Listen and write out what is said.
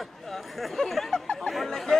हमर लेखे।